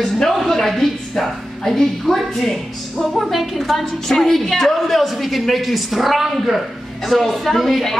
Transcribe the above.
It's no good. I need stuff. I need good things. Well, we're making bungee cake. So we need dumbbells if we can make you stronger. And so we need